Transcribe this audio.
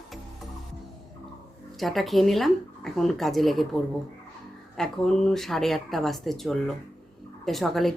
চাটা খেয়ে নিলাম, এখন কাজে লেগে পড়বো। এখন 8:30 বাজতে চললো। তো সকালে।